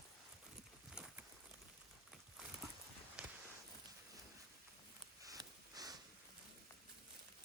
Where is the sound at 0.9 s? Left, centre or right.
Centre.